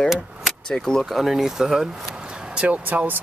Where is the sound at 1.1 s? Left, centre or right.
Centre.